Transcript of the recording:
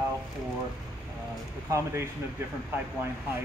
Allow for accommodation of different pipeline heights.